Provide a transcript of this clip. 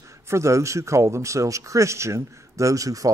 for those who call themselves Christian, those who follow.